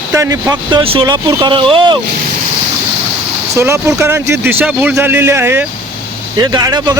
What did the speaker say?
आणि फक्त सोलापूरकर, ओ सोलापूरकरांची दिशाभूल झालेली आहे. हे गाड्या बघा.